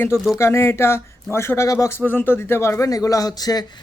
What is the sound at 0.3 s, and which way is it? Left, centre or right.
Speech, left.